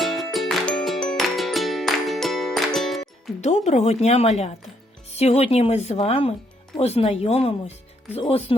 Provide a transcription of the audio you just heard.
Доброго дня, малята! Сьогодні ми з вами ознайомимось з основними.